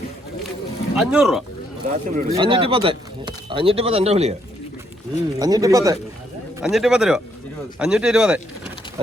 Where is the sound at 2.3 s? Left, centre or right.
Centre.